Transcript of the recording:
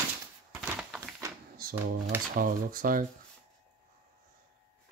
So that's how it looks like.